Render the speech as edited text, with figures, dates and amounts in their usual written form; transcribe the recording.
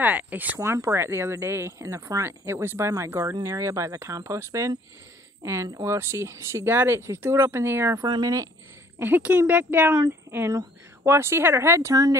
Got a swamp rat the other day in the front. It was by my garden area by the compost bin. And, well, she got it. She threw it up in the air for a minute. And it came back down. And while she had her head turned,